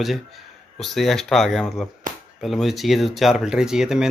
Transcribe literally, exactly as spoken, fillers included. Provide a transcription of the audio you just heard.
मुझे उससे एक्स्ट्रा आ गया। मतलब पहले मुझे चाहिए थे चार फिल्टर ही चाहिए थे, मैं।